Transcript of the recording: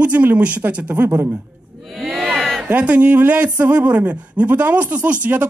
Будем ли мы считать это выборами? Нет. Это не является выборами. Не потому что, слушайте, я